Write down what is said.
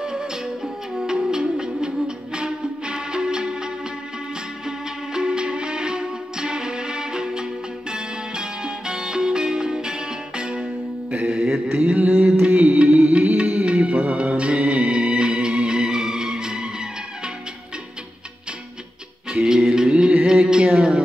ऐ दिल दीवाने, खेल है क्या।